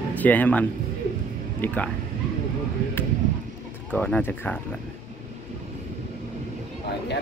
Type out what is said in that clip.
เชียร์ให้มันดีกว่า ก็น่าจะขาดแล้ว